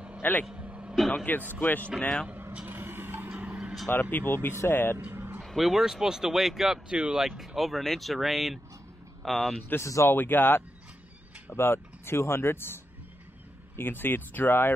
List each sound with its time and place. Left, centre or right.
0.2 s speech: left
0.6 s a sound: right
1.1 s speech: left
2.6 s vehicle: right
3.3 s vehicle: right
3.9 s speech: left
5.1 s a sound: right
5.4 s speech: centre
6.9 s speech: centre
9.8 s speech: left
10.0 s speech: left
13.7 s speech: left